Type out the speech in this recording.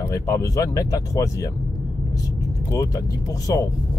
N'avait pas besoin de mettre la troisième. C'est une côte à 10%.